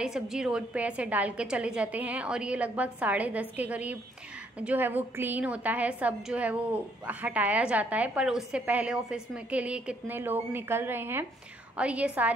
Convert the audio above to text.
सब्जी रोड पे ऐसे डाल के चले जाते हैं। और ये लगभग 10:30 के करीब जो है वो क्लीन होता है, सब जो है वो हटाया जाता है। पर उससे पहले ऑफिस में के लिए कितने लोग निकल रहे हैं। और ये सारी।